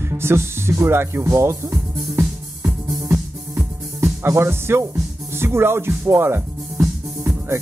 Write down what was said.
Se eu segurar aqui, eu volto. Agora, se eu segurar o de fora,